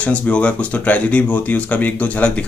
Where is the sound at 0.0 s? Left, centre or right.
Centre.